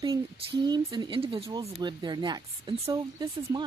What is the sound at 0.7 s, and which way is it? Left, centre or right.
Speech, centre.